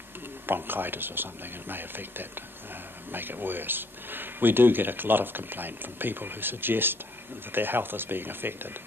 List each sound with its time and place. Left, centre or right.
0.5 s speech: right